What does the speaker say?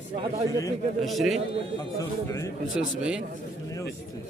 20 75 75.